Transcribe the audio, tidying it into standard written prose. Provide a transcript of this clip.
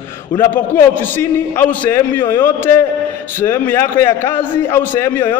Unapokuwa ofisini au sehemu yoyote, sehemu yako ya kazi au sehemu yoyote.